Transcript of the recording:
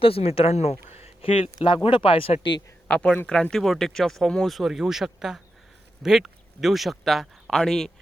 तसंच मित्रांनो, ही लागवड पाहायसाठी आपण क्रांती बायोटेकच्या फार्म हाऊसवर येऊ शकता, भेट देऊ शकता आणि.